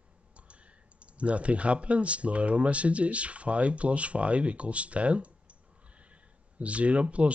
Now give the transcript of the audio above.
Nothing happens, no error messages. 5 plus 5 equals 10. 0 plus